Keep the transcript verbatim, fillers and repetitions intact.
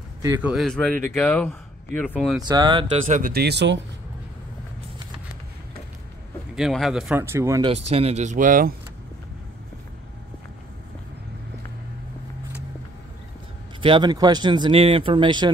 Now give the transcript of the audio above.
Vehicle is ready to go. Beautiful inside. Does have the diesel. Again, we'll have the front two windows tinted as well. If you have any questions and need any information,